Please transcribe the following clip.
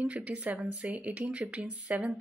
1857 से 1857।